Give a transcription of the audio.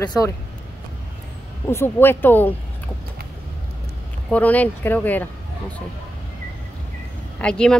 Opresores. Un supuesto coronel, creo que era, no sé. Allí me